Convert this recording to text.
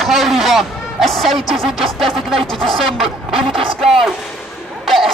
Holy one. A saint isn't just designated to some religious guy, but a